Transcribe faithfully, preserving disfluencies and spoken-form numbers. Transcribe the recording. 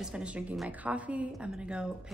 Just finished drinking my coffee. I'm gonna go pick